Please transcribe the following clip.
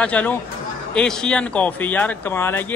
चलूँ Asian coffee, यार कमाल है। ये।